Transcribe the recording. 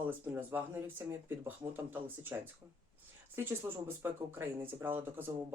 Спільно з вагнерівцями під Бахмутом та Лисичанськом. Слідчі Служби безпеки України зібрали доказову